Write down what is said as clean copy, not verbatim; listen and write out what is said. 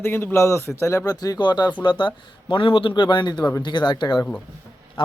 কিন্তু ব্লাউজ আছে, চাইলে আপনারা থ্রি কোয়ার্টার ফুলাতা মনের মতন করে বানিয়ে নিতে পারবেন, ঠিক আছে। আরেকটা কালার হলো।